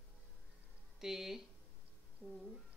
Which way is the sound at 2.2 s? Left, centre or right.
Left.